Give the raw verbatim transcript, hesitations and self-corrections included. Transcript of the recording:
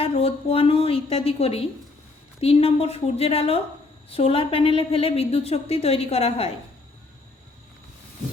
রোদ পোয়ানো ইত্যাদি করি। তিন নম্বর, সূর্যের আলো সোলার প্যানেলে ফেলে বিদ্যুৎ শক্তি তৈরি করা হয়।